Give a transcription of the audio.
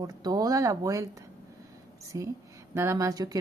Por toda la vuelta, ¿sí? Nada más yo quiero